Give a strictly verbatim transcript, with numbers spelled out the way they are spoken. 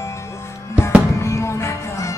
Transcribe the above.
何にもなか。